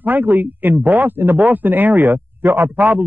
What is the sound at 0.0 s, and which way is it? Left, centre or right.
Speech, right.